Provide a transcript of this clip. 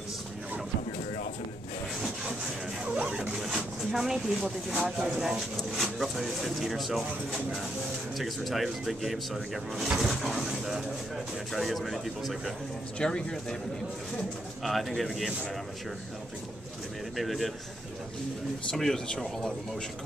We don't come here very often, and we got the win. And how many people did you have here today? Roughly 15 or so. Tickets were tight. It was a big game, so I think everyone was looking for them, and try to get as many people as I could. Is Jerry here? They have a game. I think they have a game tonight. I'm not sure. I don't think they made it. Maybe they did. Somebody doesn't show a whole lot of emotion.